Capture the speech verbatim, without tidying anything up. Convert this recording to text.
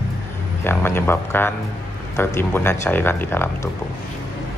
yang menyebabkan tertimbunnya cairan di dalam tubuh.